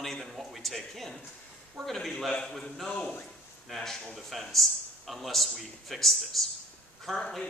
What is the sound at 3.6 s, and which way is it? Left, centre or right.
Speech, centre.